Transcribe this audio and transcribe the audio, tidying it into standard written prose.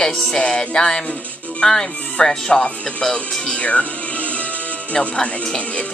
I said, I'm fresh off the boat here. No pun intended.